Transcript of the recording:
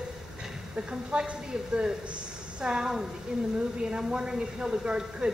The complexity of the sound in the movie, and I'm wondering if Hildegard could